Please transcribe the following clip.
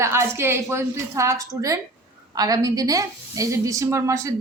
আজকে এই পর্যন্তই থাক স্টুডেন্ট। আগামী দিনে এই যে ডিসেম্বর মাসের।